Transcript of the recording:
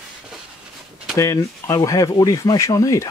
then I will have all the information I need.